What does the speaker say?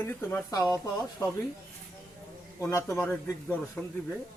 তোমার চাওয়া পাওয়া সবই ওনা তোমার দিক দর্শন দিবে।